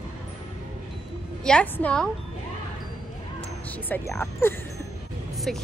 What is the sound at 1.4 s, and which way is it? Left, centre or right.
Speech, centre.